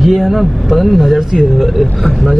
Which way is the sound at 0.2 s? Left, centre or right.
Centre.